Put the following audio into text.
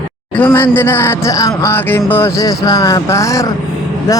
Gumanda na ata ang aking boses, mga par.